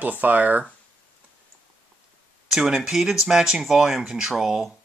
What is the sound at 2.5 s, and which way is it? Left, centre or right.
Speech, centre.